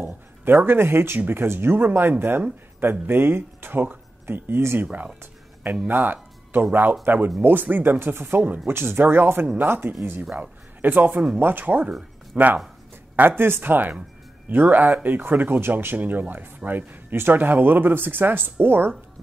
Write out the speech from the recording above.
They're going to hate you because you remind them that they took the easy route and not the route that would most lead them to fulfillment, which is very often not the easy route. It's often much harder. Now, at this time, you're at a critical junction in your life, right? You start to have a little bit of success, or